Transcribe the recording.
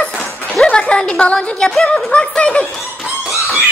Dur bakalım bir baloncuk yapıyor mu, bir baksaydık.